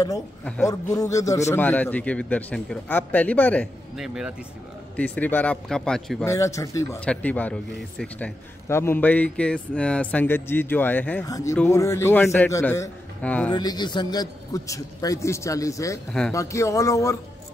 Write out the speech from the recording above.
लो और गुरु के दर्शन गुरु महाराज जी के भी दर्शन करो। आप पहली बार है? नहीं, मेरा तीसरी बार। तीसरी बार, आपका पांचवी बार? मेरा छठी बार। छठी बार हो गई, 6 टाइम। तो आप मुंबई के संगत जी जो आए हैं, हाँ जी, 200 प्लस। हाँ। बोरीवली की संगत कुछ 35-40 है, हाँ। बाकी ऑल ओवर।